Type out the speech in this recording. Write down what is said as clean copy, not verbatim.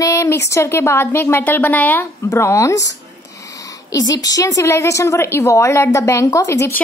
Mixture के बाद में एक मेटल बनाया, bronze. Egyptian civilization were evolved at the bank of Egyptian.